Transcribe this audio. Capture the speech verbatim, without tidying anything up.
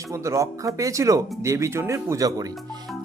পর্যন্ত রক্ষা পেয়েছিল দেবী চণ্ডীর পূজা করেই।